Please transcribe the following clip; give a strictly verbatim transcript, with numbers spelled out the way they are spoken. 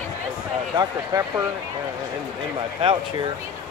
Uh, Doctor Pepper uh, in, in my pouch here.